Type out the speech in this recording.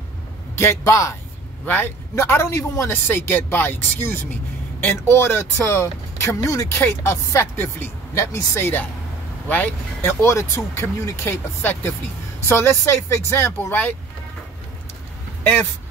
get by, right? No, I don't even want to say get by, excuse me. In order to communicate effectively. Let me say that, right? In order to communicate effectively. So let's say, for example, right? If